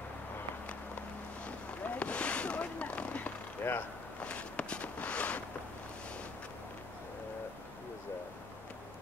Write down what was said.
Yeah. Who is that?